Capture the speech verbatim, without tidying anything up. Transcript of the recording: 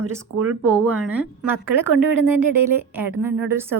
അവർ സ്കൂളിൽ പോവുകയാണ്. മക്കളെ കൊണ്ടുവിടുന്നതിന്റെ ഇടയിൽ ഏട്ടൻ എന്നോടൊരു.